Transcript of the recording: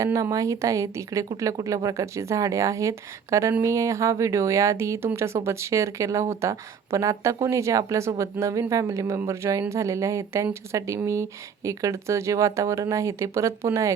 त्यांना माहीत आहेत इकडे कुठल्या कुठल्या प्रकारची झाडे आहेत, कारण मी हा व्हिडिओ याआधी तुमच्यासोबत शेअर केला होता. पण आत्ता कोणी जे आपल्यासोबत नवीन family member join झालेले आहेत त्यांच्यासाठी मी इकडचं जे वातावरण आहे ते परत पुन्हा.